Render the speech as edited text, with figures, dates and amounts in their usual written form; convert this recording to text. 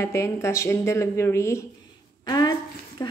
Natin, cash on delivery. At